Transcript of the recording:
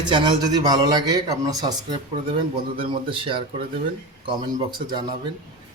Channel যদি ভালো লাগে আপনারা সাবস্ক্রাইব করে দেবেন, বন্ধুদের মধ্যে শেয়ার করে দেবেন, কমেন্ট বক্সে জানাবেন।